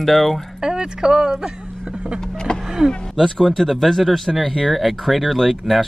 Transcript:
Window. Oh, it's cold. Let's go into the visitor center here at Crater Lake National.